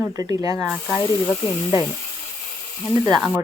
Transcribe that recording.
ഇട്ടിട്ടില്ല, കണക്കായൊരു എരിവൊക്കെ ഉണ്ട് അതിന്. എന്നിട്ട് അങ്ങോട്ട്.